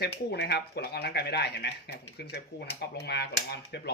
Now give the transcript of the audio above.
Save คู่นะครับกดหลัง on ร่างกายไม่ได้เห็นไหมเนี่ยผมขึ้น save คู่นะปรับลงมากดหลัง on เรียบร้อย